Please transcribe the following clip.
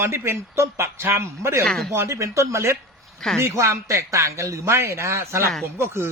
ที่เป็นต้นปักชำมะเดื่ออุทุมพรที่เป็นต้นเมล็ด มีความแตกต่างกันหรือไม่นะฮะสำหรับผมก็คือ